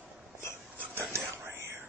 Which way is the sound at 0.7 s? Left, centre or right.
Right.